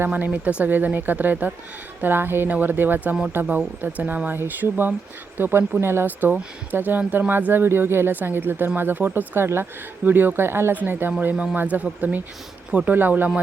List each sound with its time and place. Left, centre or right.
0.0 s speech: right